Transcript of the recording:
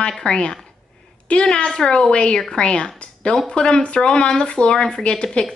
My crayon. Do not throw away your crayons. Don't throw them on the floor and forget to pick